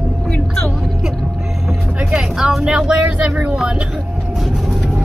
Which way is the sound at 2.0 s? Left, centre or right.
Centre.